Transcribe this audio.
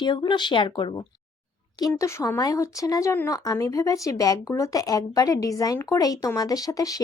ভিডিওগুলো শেয়ার করব। কিন্তু সময় হচ্ছে না জন্য আমি ভেবেছি ব্যাগগুলোতে একবারে ডিজাইন করেই তোমাদের সাথে।